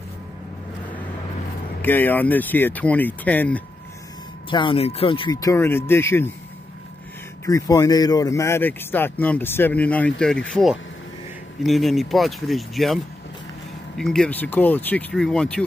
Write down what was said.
Okay, on this here 2010 Town and Country Touring Edition, 3.8 automatic, stock number 7934. You need any parts for this gem, you can give us a call at 6312.